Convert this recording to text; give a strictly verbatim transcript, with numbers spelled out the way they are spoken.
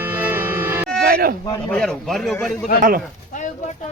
યાર, ઉભા રહ્યો, ઉભા રહ્યો. હાલો.